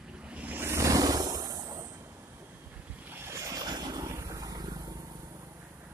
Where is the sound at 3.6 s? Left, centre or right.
Right.